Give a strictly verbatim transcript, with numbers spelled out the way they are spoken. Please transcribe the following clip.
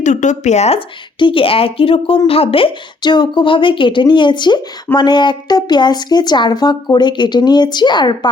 দুটো পেঁয়াজ ঠিক একই রকমভাবে চৌকোভাবে কেটে নিয়েছি, মানে একটা পেঁয়াজকে চার ভাগ করে কেটে নিয়েছি আর।